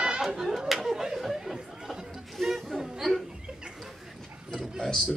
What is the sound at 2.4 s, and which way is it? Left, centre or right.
Music, centre.